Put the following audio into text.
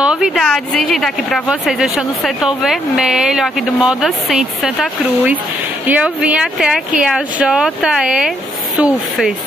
Novidades, hein, gente, aqui pra vocês. Eu estou no setor vermelho aqui do Moda Center Santa Cruz. E eu vim até aqui a JE Surfers.